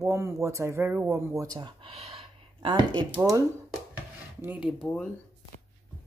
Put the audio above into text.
Warm water, very warm water, and a bowl. You need a bowl.